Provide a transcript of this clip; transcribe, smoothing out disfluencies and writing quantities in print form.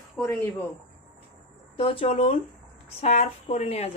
করে নিব। তো চলুন সার্ভ করে নেওয়া যাক।